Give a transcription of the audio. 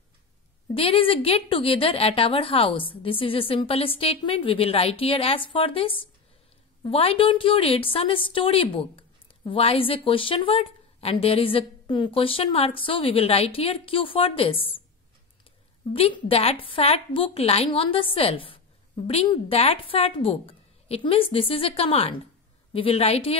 There is a get together at our house. This is a simple statement. We will write here as for this. Why don't you read some story book? Why is a question word and there is a question mark, so we will write here Q for this. Bring that fat book lying on the shelf. Bring that fat book. It means this is a command. We will write here.